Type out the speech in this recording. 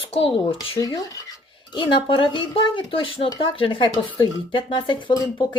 Сколочую. І на паровій бані точно так же, нехай постоїть 15 хвилин, поки.